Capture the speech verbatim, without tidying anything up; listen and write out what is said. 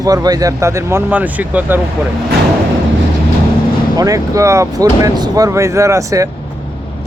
Supervisor তাদের মন মানসিকতার উপরে। অনেক ফোরম্যান সুপারভাইজার আছে।